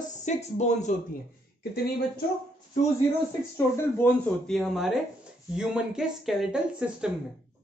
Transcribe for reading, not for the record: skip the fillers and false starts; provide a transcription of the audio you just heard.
6 bones होती हैं। कितनी बच्चों? 206 टोटल बोन्स होती है हमारे ह्यूमन के स्केलेटल सिस्टम में।